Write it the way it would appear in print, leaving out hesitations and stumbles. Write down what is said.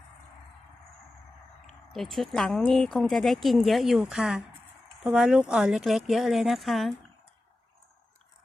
เดี๋ยวชุดหลังนี่คงจะได้กินเยอะอยู่ค่ะ เพราะว่าลูกอ่อนเล็กๆเยอะเลยนะคะ